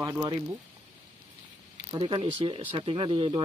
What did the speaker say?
2000. Tadi kan isi settingnya di